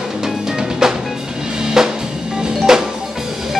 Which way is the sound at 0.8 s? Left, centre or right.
Centre.